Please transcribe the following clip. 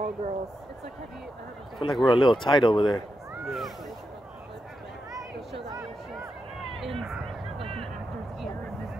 All girls. It's like, have you? I don't know I feel like we're a little tight over there. Yeah. They'll show that where she's in like an actor's ear and he's